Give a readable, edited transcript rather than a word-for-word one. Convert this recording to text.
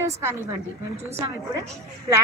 కానివ్వండి, మేము చూసాం ఇప్పుడే.